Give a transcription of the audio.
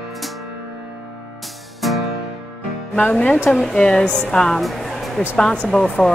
Momentum is responsible for